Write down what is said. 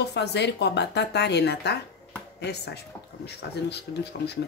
Vou fazer com a batata arena, tá? Essas, vamos fazer nos vamos.